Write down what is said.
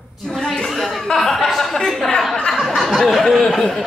To an idea that you especially do not like.